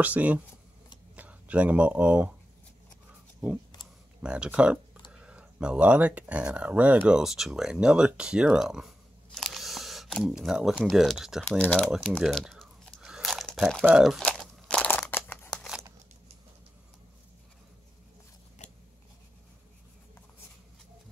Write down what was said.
Horsea, Jangmo-O, Magikarp, Melodic, and a rare goes to another Kyurem. Ooh, not looking good. Definitely not looking good. Pack 5.